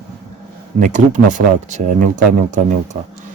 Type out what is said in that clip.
Не крупна фракція, а мілка, мілка, мілка.